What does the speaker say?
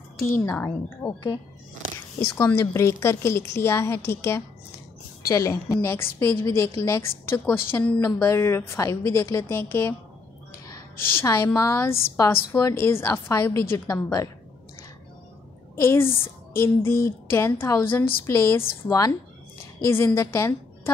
T9। Okay, इसको हमने break करके लिख लिया है, ठीक है। चलें नेक्स्ट पेज भी देख, next question number 5 भी देख लेते हैं कि Shaima's password is a 5 digit number, is in the 10,000 place 1, is in the 10।